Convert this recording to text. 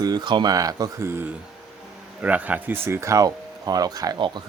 ซื้อเข้ามาก็คือ ราคาที่ซื้อเข้า พอเราขายออกก็คือ